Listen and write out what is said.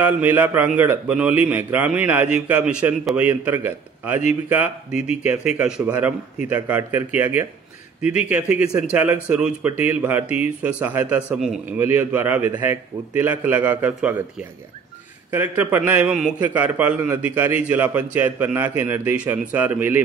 मेला प्रांगण बनौली में ग्रामीण आजीविका मिशन पवई अंतर्गत आजीविका दीदी कैफे का शुभारंभ फीता काटकर किया गया। दीदी कैफे के संचालक सरोज पटेल भारतीय स्व सहायता समूह इमलिया द्वारा विधायक को तिलक लगाकर स्वागत किया गया। कलेक्टर पन्ना एवं मुख्य कार्यपालन अधिकारी जिला पंचायत पन्ना के निर्देश अनुसार मेले।